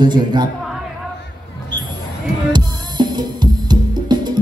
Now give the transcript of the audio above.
เชิญครับ